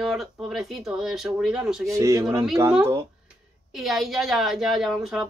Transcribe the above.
Pobrecito de seguridad nos seguía diciendo Sí, un lo mismo. Encanto. Y ahí ya llamamos a la